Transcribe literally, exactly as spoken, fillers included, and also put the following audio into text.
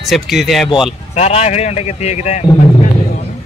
ᱥᱮᱯ ᱠᱮᱫᱮ ᱵᱚᱞ। सारा घड़ी ओंडे के थिये किदा।